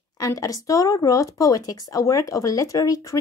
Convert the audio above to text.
And Aristotle wrote Poetics, a work of literary.